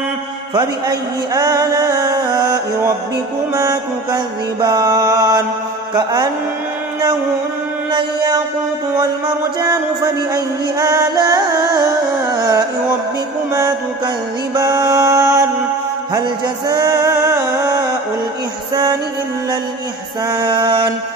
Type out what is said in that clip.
فبأي آلاء ربكما تكذبان؟ كأنهن الياقوت والمرجان فبأي آلاء ربكما تكذبان؟ هل جزاء الإحسان إلا الإحسان؟